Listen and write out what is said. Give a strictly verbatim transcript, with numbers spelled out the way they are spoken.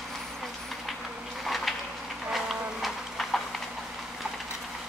Um.